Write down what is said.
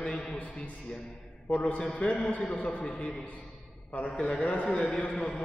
E injusticia, por los enfermos y los afligidos, para que la gracia de Dios nos